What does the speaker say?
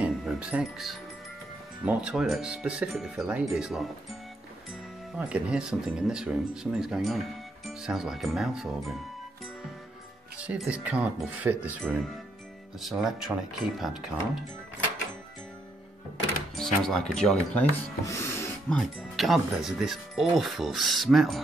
In room 6. More toilets, specifically for ladies, look. Oh, I can hear something in this room. Something's going on. Sounds like a mouth organ. Let's see if this card will fit this room. It's an electronic keypad card. Sounds like a jolly place. My God, there's this awful smell.